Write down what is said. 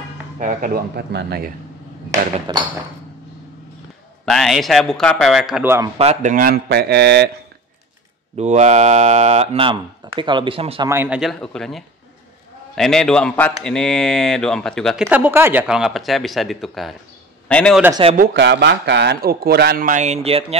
PWK 24 mana ya? Bentar, bentar, bentar. Nah, ini saya buka PWK 24 dengan PE 26. Tapi kalau bisa samain aja lah ukurannya. Nah, ini 24, ini 24 juga. Kita buka aja, kalau nggak percaya bisa ditukar. Nah, ini udah saya buka, bahkan ukuran main jetnya.